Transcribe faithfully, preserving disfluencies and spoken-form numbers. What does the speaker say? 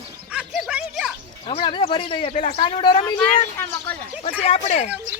હમણાં બધા ભરી દઈએ. પેલા કાનુડો રમી લઈએ, પછી આપણે.